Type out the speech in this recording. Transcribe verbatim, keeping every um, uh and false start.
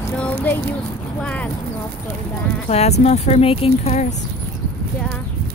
No, they use plasma for that. Plasma for making cars? Yeah.